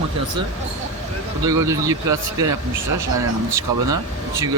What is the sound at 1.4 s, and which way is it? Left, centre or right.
Speech, centre.